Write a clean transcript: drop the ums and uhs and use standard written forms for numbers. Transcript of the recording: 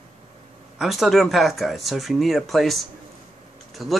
I'm still doing path guides, so if you need a place to look